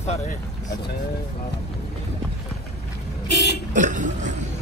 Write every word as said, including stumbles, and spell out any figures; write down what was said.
अच्छा।